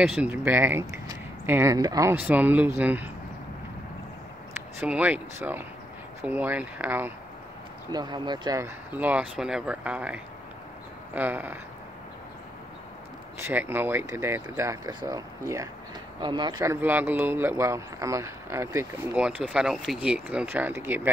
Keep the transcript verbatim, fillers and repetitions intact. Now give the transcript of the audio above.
Messenger bag, and also I'm losing some weight. So for one, I'll know how much I lost whenever I uh, check my weight today at the doctor. So yeah, um, I'll try to vlog a little. Well, I'm a, I think I'm going to if I don't forget, because I'm trying to get back.